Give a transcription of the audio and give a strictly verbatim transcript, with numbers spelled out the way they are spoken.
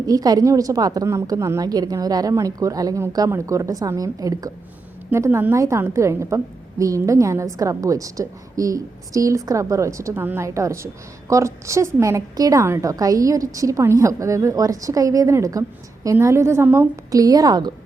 ഈ കരിഞ്ഞു പിടിച്ച പാത്രം നമുക്ക് നന്നാക്കി എടുക്കണം ഒരു അരമണിക്കൂർ അല്ലെങ്കിൽ മുക്കാൽ മണിക്കൂറിന്റെ സമയം എടുക്കും. എന്നിട്ട് നന്നായി തണുത്ത് കഴിഞ്ഞപ്പം വീണ്ടും ഞാനത് സ്ക്രബ് വെച്ചിട്ട്, ഈ സ്റ്റീൽ സ്ക്രബ്ബർ വെച്ചിട്ട് നന്നായിട്ട് ഉരച്ചു. കുറച്ച് മെനക്കേടാണ് കേട്ടോ, കൈ ഒരു ഇച്ചിരി പണിയാവും, അതായത് ഉരച്ച് കൈവേദന എടുക്കും. എന്നാലും ഇത് സംഭവം ക്ലിയർ ആകും.